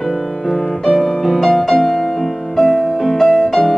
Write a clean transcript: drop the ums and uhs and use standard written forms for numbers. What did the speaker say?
(no speech)